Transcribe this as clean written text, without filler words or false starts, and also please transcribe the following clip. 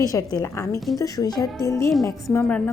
সরিষার তেল। আমি কিন্তু সরিষার তেল দিয়ে ম্যাক্সিমাম রান্না।